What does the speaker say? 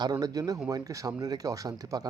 হারানোর জন্য হুমায়ুনকে সামনে রেখে অশান্তি পাকানো।